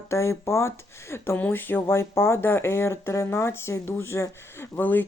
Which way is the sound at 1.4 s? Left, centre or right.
Left.